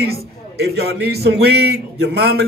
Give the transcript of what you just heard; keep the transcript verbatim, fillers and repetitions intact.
If y'all need some weed, your mama.